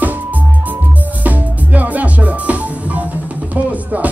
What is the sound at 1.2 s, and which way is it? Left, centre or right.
Music, right.